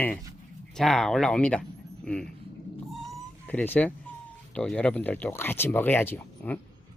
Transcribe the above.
자, 올라옵니다. 그래서 또 여러분들도 같이 먹어야지요. 어?